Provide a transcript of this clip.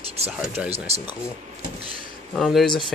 Keeps the hard drives nice and cool. There's a